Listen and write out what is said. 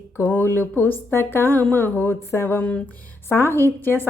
కోలు పుస్తక మహోత్సవం. సాహిత్య.